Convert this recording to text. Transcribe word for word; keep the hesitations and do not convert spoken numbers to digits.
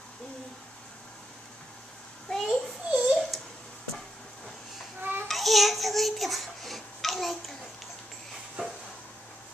I have to like the, I like the.